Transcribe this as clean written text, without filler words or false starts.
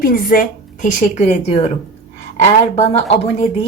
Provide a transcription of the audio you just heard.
Hepinize teşekkür ediyorum. Eğer bana abone değil